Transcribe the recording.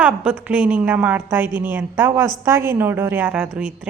ಹಬ್ಬದ ಕ್ಲೀನಿಂಗ್ನ ಮಾಡ್ತಾ ಇದ್ದೀನಿ ಅಂತ. ಹೊಸ್ದಾಗಿ ನೋಡೋರು ಯಾರಾದರೂ ಇದ್ದರೆ.